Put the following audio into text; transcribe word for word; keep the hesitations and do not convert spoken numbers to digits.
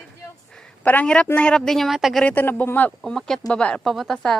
Parang hirap na hirap din yung mga taga rito na buma- umakyat baba papunta sa.